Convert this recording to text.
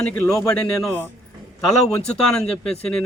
లోబడి నేను తల వంచుతానని చెప్పేసి నేను.